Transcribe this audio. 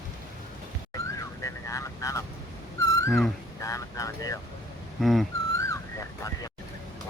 ஞான ஸ்நானம். ஞான ஸ்நானம் செய்யும்.